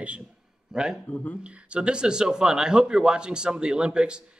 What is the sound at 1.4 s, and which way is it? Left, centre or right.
Speech, right.